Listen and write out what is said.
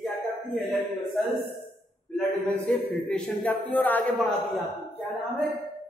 क्या करती है? Allen vessels blood में से फिल्ट्रेशन करती है और आगे बढ़ाती जाती है। क्या नाम है?